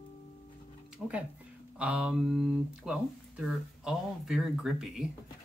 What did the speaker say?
Okay, well, they're all very grippy.